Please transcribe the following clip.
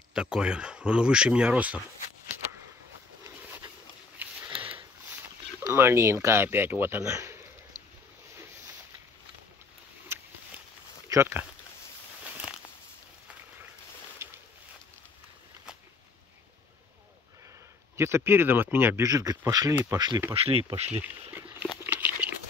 Такой он. Он выше меня ростом. Малинка опять, вот она. Четко. Где-то передом от меня бежит, говорит, пошли, пошли, пошли, пошли.